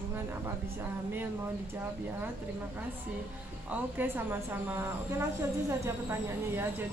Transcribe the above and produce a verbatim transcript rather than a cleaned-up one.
Apa bisa hamil? Mohon dijawab ya. Terima kasih. Oke, sama-sama. Oke, langsung saja saja pertanyaannya ya. Jadi